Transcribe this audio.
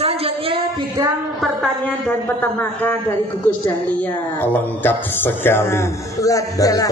Selanjutnya bidang pertanian dan peternakan dari Gugus Dahlia. Lengkap sekali. Dari